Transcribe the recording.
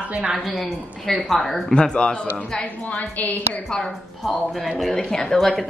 Imagine in Harry Potter. That's awesome. So if you guys want a Harry Potter haul, then I literally can't. But look at